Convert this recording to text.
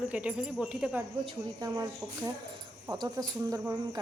কেটে ফেলি, বটিতে কাটবো, ছুরিতে আমার পক্ষে অতটা সুন্দরভাবে আমি।